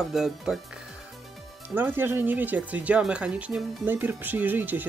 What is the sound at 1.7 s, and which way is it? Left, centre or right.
Speech, centre.